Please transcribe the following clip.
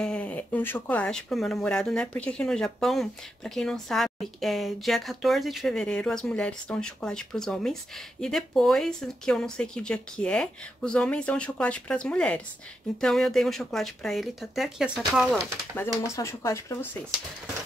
Um chocolate pro meu namorado, né? Porque aqui no Japão, pra quem não sabe, dia 14 de fevereiro as mulheres dão chocolate pros homens. E depois, que eu não sei que dia que é, os homens dão chocolate pras mulheres. Então eu dei um chocolate pra ele, tá até aqui a sacola, mas eu vou mostrar o chocolate pra vocês.